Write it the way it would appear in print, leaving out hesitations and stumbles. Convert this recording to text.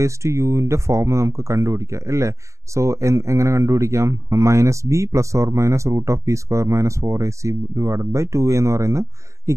To യുവിന്റെ form നമുക്ക് കണ്ടുപിടിക്കാം, അല്ലേ? സോ എങ്ങനെ കണ്ടുപിടിക്കാം? Minus b plus or minus root of b square minus 4ac divided by 2a എന്ന് പറയുന്ന.